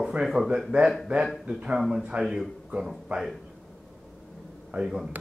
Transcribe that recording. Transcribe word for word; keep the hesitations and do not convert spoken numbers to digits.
Friend, 'cause that, that, that determines how you're gonna fight it, how you're gonna